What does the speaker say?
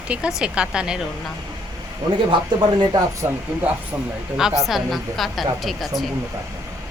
ঠিক আছে, কাতানের ওড়না। অনেকে ভাবতে পারেন এটা আফসান, কিন্তু আফসান না, এটা হলো কাতান, আফসান না, এই দেখেন, কাতান, ঠিক আছে। সম্পূর্ণ কাতান।